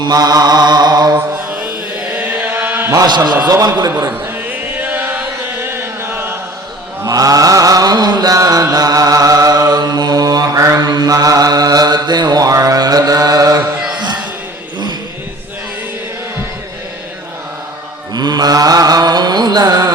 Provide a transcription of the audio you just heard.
মাশাআল্লাহ, জবান খুলে পড়েন। মাওলানা মুহাম্মদ ওয়া আলা মাওলানা।